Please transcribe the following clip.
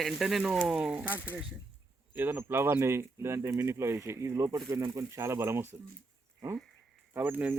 వెంటనే నువ్వు ట్రాక్టర్ వేసి ఏదైనా ప్లవ్ అని లేదంటే మినీ ప్లవ్ వేసి ఇది లోపలికి పోయింది అనుకోని చాలా బలం వస్తుంది. కాబట్టి నేను.